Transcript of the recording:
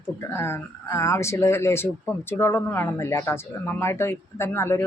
പുട്ട് ആവശ്യമുള്ള ലേശം ഉപ്പും ചൂടുവെള്ളമൊന്നും വേണമെന്നില്ല കേട്ടോ. നന്നായിട്ട് തന്നെ നല്ലൊരു.